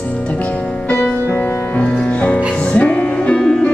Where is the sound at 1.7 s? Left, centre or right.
Left.